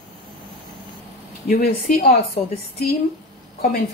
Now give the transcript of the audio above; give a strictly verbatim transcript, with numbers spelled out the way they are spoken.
You will see also the steam coming.